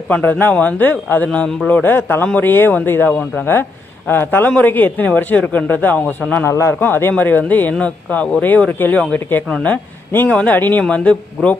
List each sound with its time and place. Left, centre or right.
0.1 s a man's voice: left
6.4 s a man's voice: left; by 11.5 s centre